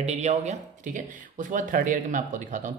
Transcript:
Criteria हो गया, ठीक है। उसके बाद थर्ड ईयर के मैं आपको दिखाता हूँ।